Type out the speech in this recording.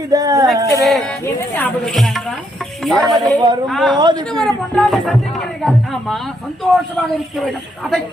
இருக்குது. என்ன ஞாபகம் இருக்கிறாங்களா? வரும்போது இருவரும் ஒன்றாக சந்திக்கிறீர்கள். ஆமா. சந்தோஷமாக இருக்க வேண்டும். அதை.